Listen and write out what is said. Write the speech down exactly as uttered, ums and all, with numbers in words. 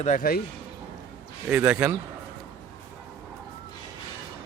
দেখাই, এই দেখেন।